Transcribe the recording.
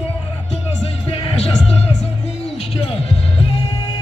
Todas as invejas, todas as angústias.